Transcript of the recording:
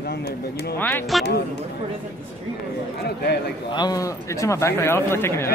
Down there, but you know what? I know that, like, It's in my backpack. I don't feel like taking it out.